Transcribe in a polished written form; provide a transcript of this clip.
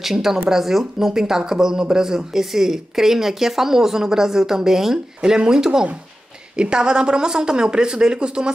Tinta no Brasil, não pintava o cabelo no Brasil. Esse creme aqui é famoso no Brasil também. Ele é muito bom. E tava na promoção também, o preço dele costuma